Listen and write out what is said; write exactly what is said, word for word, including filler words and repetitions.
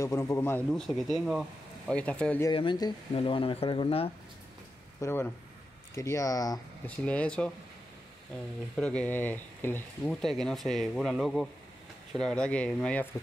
Voy a poner un poco más de luz que tengo. Hoy está feo el día, obviamente, no lo van a mejorar con nada. Pero bueno, quería decirles eso. Eh, espero que, que les guste, que no se vuelvan locos. Yo la verdad que me había frustrado.